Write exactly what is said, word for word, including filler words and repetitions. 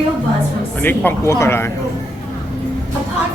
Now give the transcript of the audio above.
อันนี้ความกลัวกับอะไร Upon.